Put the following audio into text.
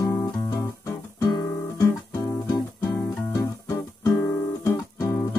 (no speech)